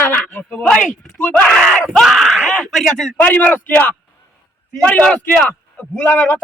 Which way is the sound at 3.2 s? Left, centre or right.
Left.